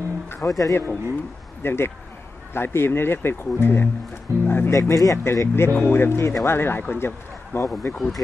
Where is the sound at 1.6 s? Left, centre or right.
Left.